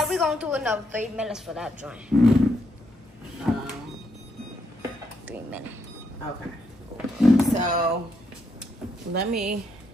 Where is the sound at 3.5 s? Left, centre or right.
Centre.